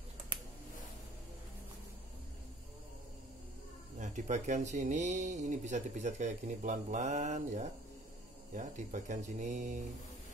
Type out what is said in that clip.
Nah, di bagian sini ini bisa dipijat kayak gini pelan-pelan ya. Ya, di bagian sini.